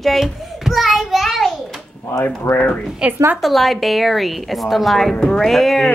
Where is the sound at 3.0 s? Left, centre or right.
Centre.